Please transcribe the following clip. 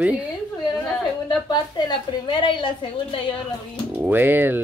Sí, subieron la segunda parte, la primera y la segunda yo lo vi. Huele.